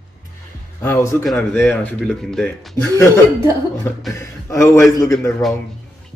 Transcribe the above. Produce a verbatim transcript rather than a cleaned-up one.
I was looking over there and I should be looking there. You dumb. I always look in the wrong.